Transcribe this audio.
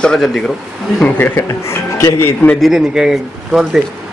थोड़ा जल्दी करो। क्या कि इतने धीरे नहीं खोलते।